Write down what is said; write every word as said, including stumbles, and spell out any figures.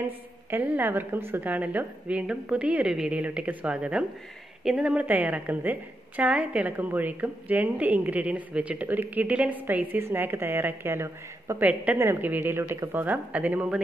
Friends, എല്ലാവർക്കും സുഖാണല്ലോ? വീണ്ടും പുതിയൊരു വീഡിയോയിലോട്ടേക്ക് സ്വാഗതം. ഇന്ന് നമ്മൾ തയ്യാറാക്കുന്നത് ചായ തിളക്കുമ്പോഴേക്കും രണ്ട് ഇൻഗ്രീഡിയൻസ് വെച്ചിട്ട് ഒരു കിടിലൻ സ്പൈസി സ്നാക്ക് തയ്യാറാക്കിയാലോ. അപ്പോൾ പെട്ടെന്ന് നമുക്ക് വീഡിയോയിലോട്ടേക്ക് പോകാം. അതിനു മുമ്പ്